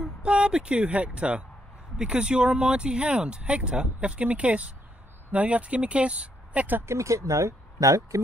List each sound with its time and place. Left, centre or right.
0.0 s speech: centre
6.9 s speech: right